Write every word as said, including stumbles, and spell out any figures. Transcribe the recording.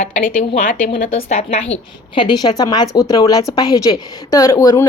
आणि तेव्हा ते म्हणत असतात, नाही, ह्या दिशाचा माज उतरवलाच पाहिजे. तर वरुण.